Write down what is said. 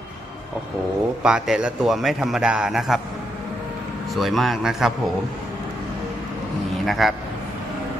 โอ้โหปลาแต่ละตัวไม่ธรรมดานะครับ สวยมากนะครับผม นี่นะครับ